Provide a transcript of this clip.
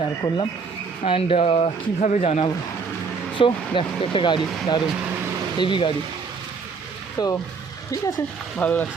Share করলাম। And কীভাবে জানাবো? সো দেখো একটা গাড়ি, দারুণ হেভি গাড়ি। তো ঠিক আছে, ভালো লাগছে।